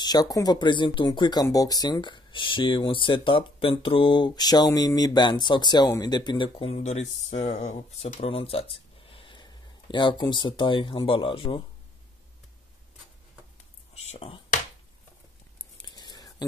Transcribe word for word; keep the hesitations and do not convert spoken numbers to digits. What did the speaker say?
Și acum vă prezint un quick unboxing și un setup pentru Xiaomi Mi Band sau Xiaomi, depinde cum doriți să, să pronunțați. Ia acum să tai ambalajul. Așa. În